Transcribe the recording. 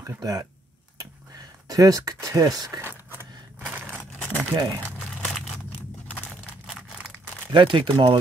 Look at that. Tisk, tisk. Okay. I gotta take them all.